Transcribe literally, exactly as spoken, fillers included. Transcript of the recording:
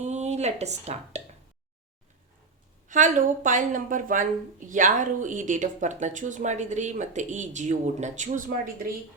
Let start. Hello, pile number one, ಯಾರು ಈ date of ಬರ್ತ್ನ choose ಮಾಡಿದ್ರಿ ಮತ್ತು ಈ ಜಿಯೋ ವುಡ್ನ ಚೂಸ್ ಮಾಡಿದ್ರಿ?